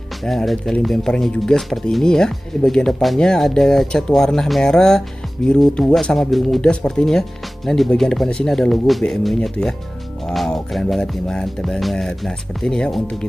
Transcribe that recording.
Dan ada detailing bumpernya juga seperti ini ya. Di bagian depannya ada cat warna merah, biru tua sama biru muda seperti ini ya. Dan di bagian depannya sini ada logo BMW-nya tuh ya. Wow, keren banget nih, mantap banget. Nah, seperti ini ya untuk di